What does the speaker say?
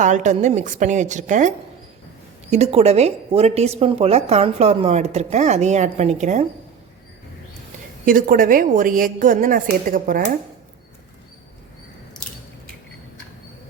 Salt வந்து mix பண்ணி வச்சுருக்கேன். இது கூடவே ஒரு டீஸ்பூன் போல் கார்ன்ஃப்ளவர் மாவு எடுத்திருக்கேன், அதையும் ஆட் பண்ணிக்கிறேன். இது கூடவே ஒரு எக் வந்து நான் சேர்த்துக்க போகிறேன்.